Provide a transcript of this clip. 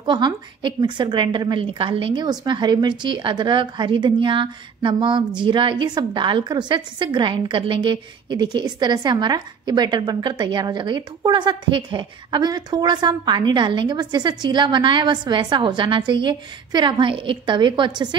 को हम एक मिक्सर ग्राइंडर में निकाल लेंगे। उसमें हरी मिर्ची, अदरक, हरी धनिया, नमक, जीरा ये सब डालकर उसे अच्छे से ग्राइंड कर लेंगे। ये देखिए इस तरह से हमारा ये बैटर बनकर तैयार हो जाएगा। ये थोड़ा सा थिक है, अब इसमें थोड़ा सा हम पानी डाल लेंगे, बस जैसे चीला बनाया बस वैसा हो जाना चाहिए। फिर अब हम एक तवे को अच्छे से